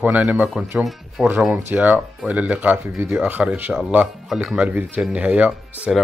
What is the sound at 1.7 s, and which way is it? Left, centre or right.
Speech, right.